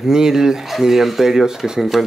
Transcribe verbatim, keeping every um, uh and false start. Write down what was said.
Mil miliamperios que se encuentran.